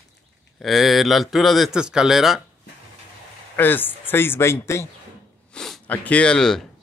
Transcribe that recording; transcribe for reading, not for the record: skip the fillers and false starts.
La altura de esta escalera es 6.20. Aquí el